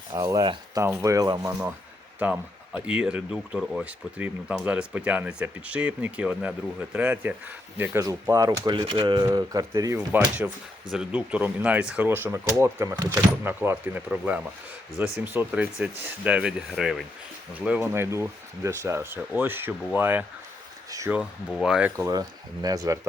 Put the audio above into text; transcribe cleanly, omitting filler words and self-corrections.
Але там виламано, там і редуктор ось потрібно. Там зараз потягнеться підшипники, одне, друге, третє. Я кажу, пару картерів бачив з редуктором і навіть з хорошими колодками, хоча накладки не проблема, за 739 гривень. Можливо, знайду дешевше. Ось що буває, коли не звертаєш.